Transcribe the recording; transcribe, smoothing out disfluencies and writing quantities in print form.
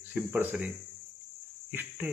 ಸಿಂಪಡಿಸ್ರಿ, ಇಷ್ಟೇ.